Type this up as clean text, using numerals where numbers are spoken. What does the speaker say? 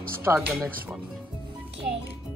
Start the next one. Okay.